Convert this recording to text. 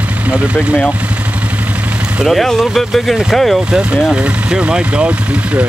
Another big male. But yeah, a little bit bigger than a coyote, that's for sure. Here, my dogs do.